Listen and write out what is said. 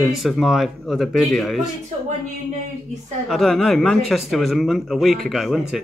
Of my other videos. Did you put it up when you knew you said? I don't know. Manchester was a week ago, wasn't it?